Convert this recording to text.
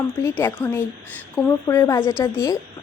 Complete. এখন এই কুমড়ো ফুলের ভাজাটা দিয়ে।